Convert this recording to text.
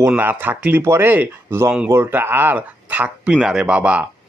ও না থাকলি পরে জঙ্গলটা আর থাকবি না রে বাবা।